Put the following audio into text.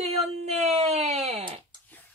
되었네.